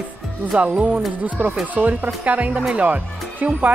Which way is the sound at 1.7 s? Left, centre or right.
Right.